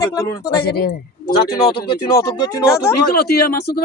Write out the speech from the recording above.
যা, তুই ন তুলগই, তুই ন তুলগই, তুই ন তুলগই।